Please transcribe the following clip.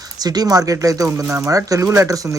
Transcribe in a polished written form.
City మార్కెట్లో అయితే ఉంటుంది అనమాట. తెలుగు లెటర్స్ ఉంది.